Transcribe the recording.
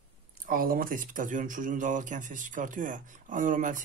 Ağlama tespiti, atıyorum çocuğunuz ağlarken ses çıkartıyor ya. Anormal.